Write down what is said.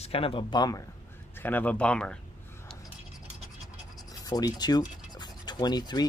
It's kind of a bummer. It's kind of a bummer. 42, 23.